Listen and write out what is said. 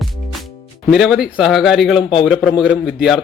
നിരവധി സഹകാരികളും പൗരപ്രമുഖരും വിദ്യാർത്ഥി.